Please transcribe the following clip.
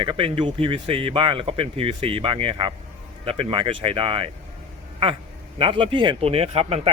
ก็เป็น UPVC บ้างแล้วก็เป็น PVC บ้างเนี่ยครับ และเป็นไม้ก็ใช้ได้ อ่ะนัดแล้วพี่เห็นตัวนี้ครับมันแต